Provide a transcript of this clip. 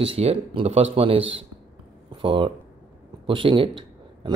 Here the first one is for pushing it, and